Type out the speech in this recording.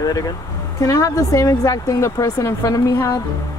That again? Can I have the same exact thing the person in front of me had?